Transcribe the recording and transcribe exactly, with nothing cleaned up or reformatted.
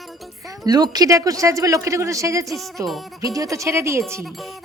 লক্ষ্মী ঠাকুর সাজবে, লক্ষ্মী ঠাকুর সেজেছিস তো, ভিডিও তো ছেড়ে দিয়েছি।